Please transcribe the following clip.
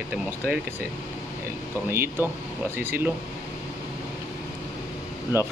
Te mostré, el tornillito, por así decirlo. Lo